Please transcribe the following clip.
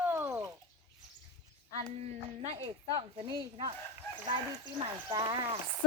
อันนางเอกต้องสนี่พี่น้องสบายดีปีใหม่จ้า